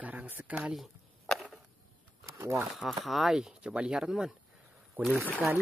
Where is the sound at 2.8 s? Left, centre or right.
Centre.